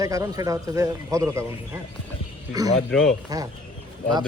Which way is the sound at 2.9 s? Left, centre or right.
Centre.